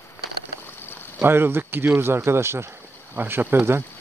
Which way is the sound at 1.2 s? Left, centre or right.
Right.